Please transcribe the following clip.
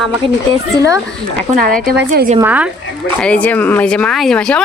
আমাকে নিতে এসেছিল। এখন 2:30 বাজে। এই যে মা আর এই যে মা, এই যে মাসি।